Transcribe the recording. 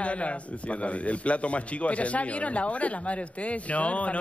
El plato más chico va a ser el mío, Pero ya vieron la obra las madres de ustedes. No.